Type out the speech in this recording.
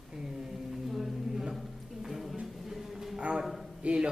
No. Ahora, y los